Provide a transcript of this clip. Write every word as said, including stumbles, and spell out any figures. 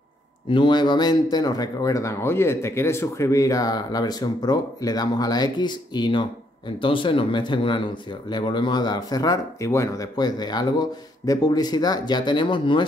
Nuevamente nos recuerdan, oye, ¿te quieres suscribir a la versión Pro? Le damos a la X y no. Entonces nos meten un anuncio. Le volvemos a dar cerrar y bueno, después de algo de publicidad ya tenemos nuestro